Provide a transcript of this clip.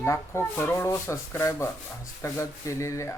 लाखो करोडो सबस्क्रायबर हस्तगत केलेले.